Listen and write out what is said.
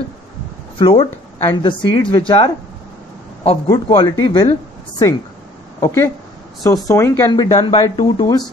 float and the seeds which are of good quality will sink. Okay, so sowing can be done by two tools.